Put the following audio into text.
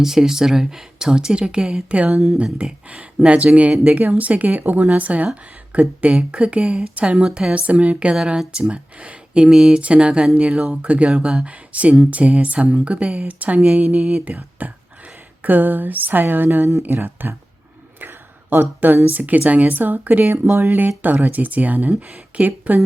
실수를 저지르게 되었는데 나중에 뇌경색이 오고 나서야 그때 크게 잘못하였음을 깨달았지만 이미 지나간 일로 그 결과 신체 3급의 장애인이 되었다. 그 사연은 이렇다. 어떤 스키장에서 그리 멀리 떨어지지 않은 깊은